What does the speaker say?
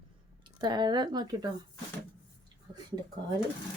താഴെ നോക്കിട്ടോ, എന്റെ കാല്.